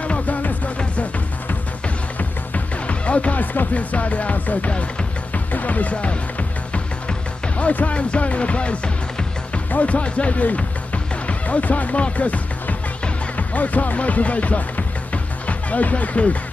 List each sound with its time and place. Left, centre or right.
0.0 s music: left
2.9 s music: left
6.7 s music: left
13.4 s speech: left